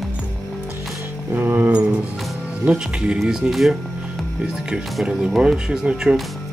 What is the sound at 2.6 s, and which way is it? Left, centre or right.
Speech, centre.